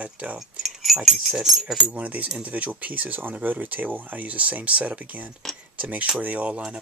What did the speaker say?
That I can set every one of these individual pieces on the rotary table. I use the same setup again to make sure they all line up.